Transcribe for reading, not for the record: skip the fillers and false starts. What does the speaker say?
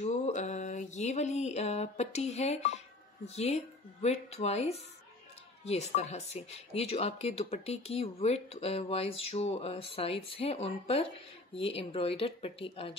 जो ये वाली पट्टी है ये विड्थ वाइज ये इस तरह से, ये जो आपके दुपट्टे की विड्थ वाइज जो साइड्स हैं उन पर ये एम्ब्रॉयडर्ड पट्टी आ।